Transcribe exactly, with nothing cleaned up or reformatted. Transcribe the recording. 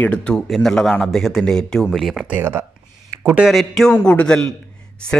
എടുത്തു എന്നുള്ളതാണ് അദ്ദേഹത്തിന്റെ ഏറ്റവും വലിയ പ്രത്യേകത. കൂട്ടുകാർ, ഏറ്റവും കൂടുതൽ.